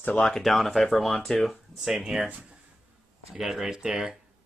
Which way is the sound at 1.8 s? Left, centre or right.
Centre.